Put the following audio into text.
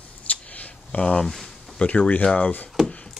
But here we have